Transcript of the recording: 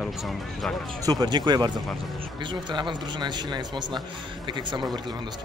Luksą zagrać. Super, dziękuję bardzo. Bardzo proszę. Wierzymy w ten awans, drużyna jest silna, jest mocna, tak jak sam Robert Lewandowski.